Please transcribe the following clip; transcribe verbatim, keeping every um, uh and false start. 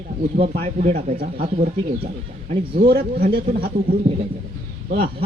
उजवा पाय पुढे टाकायचा, हात वरती घ्यायचा आणि जोरात खांद्यातून हात उघडून फेकायचा. बघा.